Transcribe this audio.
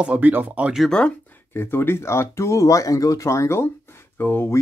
A bit of algebra. Okay, so these are two right angle triangle. So we